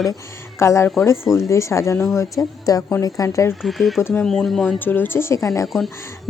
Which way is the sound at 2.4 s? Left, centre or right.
Left.